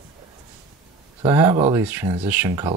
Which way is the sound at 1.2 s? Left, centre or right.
Centre.